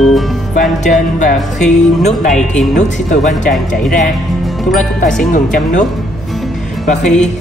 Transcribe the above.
Van trên và khi nước đầy thì nước sẽ từ van tràn chảy ra. Lúc đó chúng ta sẽ ngừng châm nước. Và khi